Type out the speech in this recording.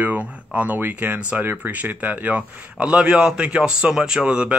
On the weekend, so I do appreciate that, y'all. I love y'all. Thank y'all so much. Y'all are the best.